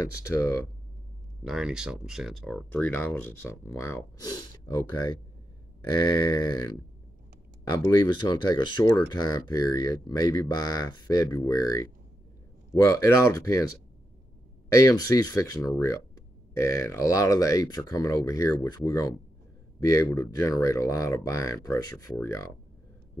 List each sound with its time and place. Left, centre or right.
0.0 s speech: centre
1.4 s speech: centre
5.9 s speech: centre
7.7 s speech: centre
14.8 s speech: centre